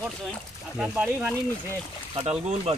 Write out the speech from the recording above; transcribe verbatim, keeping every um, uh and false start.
আর তার বাড়ি পানির নিচে। কাটালগুল বাড়ি।